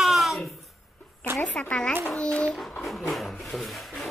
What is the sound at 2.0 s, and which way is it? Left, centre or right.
Babbling, centre.